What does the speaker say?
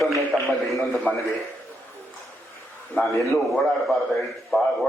ಮತ್ತೊಮ್ಮೆ ತಮ್ಮಲ್ಲಿ ಇನ್ನೊಂದು ಮನವಿ, ನಾನು ಎಲ್ಲೂ ಓಡಾಡಬಾರ್ದು, ಭಾಳ.